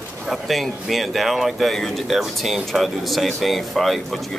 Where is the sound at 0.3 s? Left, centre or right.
Centre.